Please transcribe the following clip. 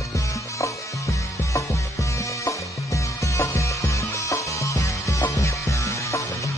(no speech)